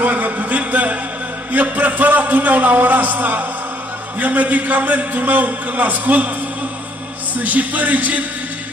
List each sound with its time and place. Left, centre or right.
0.0 s a sound: right
1.5 s a man's voice: right
7.3 s a man's voice: right